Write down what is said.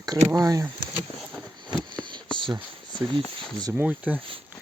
Закриваємо. Все, сидіть, зимуйте.